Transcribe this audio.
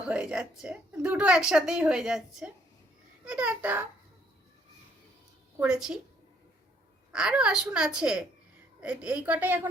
হয়ে যাচ্ছে, দুটো একসাথেই হয়ে যাচ্ছে। এটা একটা করেছি, আরও আসন আছে, এই কটাই এখন।